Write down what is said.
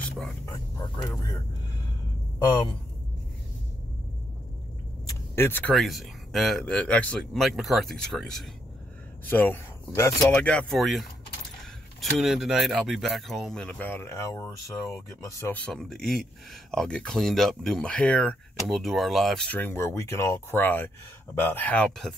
Spot. I can park right over here. It's crazy. Actually, Mike McCarthy's crazy. So that's all I got for you. Tune in tonight. I'll be back home in about an hour or so. I'll get myself something to eat. I'll get cleaned up, do my hair, and we'll do our live stream where we can all cry about how pathetic.